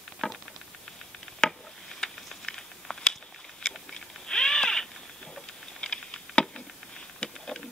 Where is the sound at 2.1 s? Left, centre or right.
Centre.